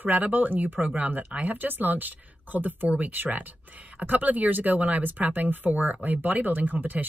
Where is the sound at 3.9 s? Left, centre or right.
Right.